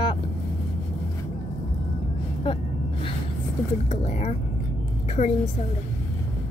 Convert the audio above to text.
Up. Stupid glare. Cream soda.